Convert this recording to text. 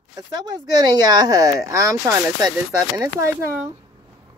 So what's good in y'all hood? I'm trying to set this up, and it's like, no.